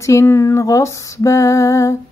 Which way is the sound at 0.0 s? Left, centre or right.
Left.